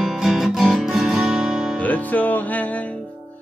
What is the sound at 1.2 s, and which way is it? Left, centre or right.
Music, centre.